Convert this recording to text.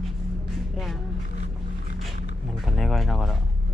Yeah. 何か願いながら。